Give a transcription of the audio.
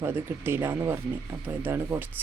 അപ്പോൾ അത് കിട്ടിയില്ല എന്ന് പറഞ്ഞ്. അപ്പോൾ ഇതാണ് കുറച്ച്.